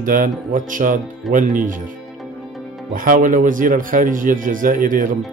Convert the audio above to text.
السودان وتشاد والنيجر. وحاول وزير الخارجية الجزائري.